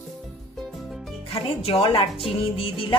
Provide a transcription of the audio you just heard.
এখানে জল আর চিনি দিয়ে দিলাম।